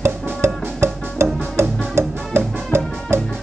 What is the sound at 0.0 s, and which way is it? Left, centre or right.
Music, right.